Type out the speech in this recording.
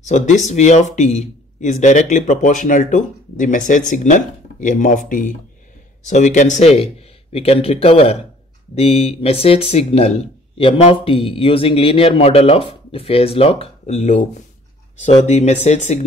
So this V of t is directly proportional to the message signal m of t. So we can say we can recover the message signal m of t using linear model of phase lock loop. So the message signal